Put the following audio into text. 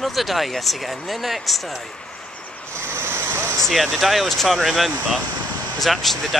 Another day yet again, the next day. So yeah, the day I was trying to remember was actually the day.